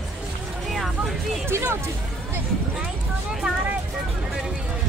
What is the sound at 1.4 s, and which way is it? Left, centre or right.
Speech, right.